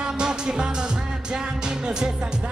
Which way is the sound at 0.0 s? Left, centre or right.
Right.